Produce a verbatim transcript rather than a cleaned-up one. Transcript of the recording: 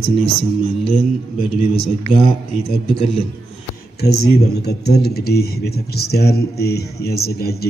ያሰማልን፣ በእድሜ በጸጋ ይጠብቅልን። ከዚህ በመቀጠል እንግዲህ ቤተ ክርስቲያን ያዘጋጀ።